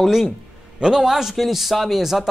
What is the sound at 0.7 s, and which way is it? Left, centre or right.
Speech, centre.